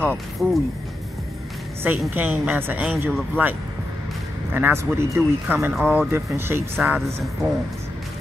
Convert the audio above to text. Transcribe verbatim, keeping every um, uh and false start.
Talk fool you. Satan came as an angel of light. And that's what he do. He come in all different shapes, sizes, and forms.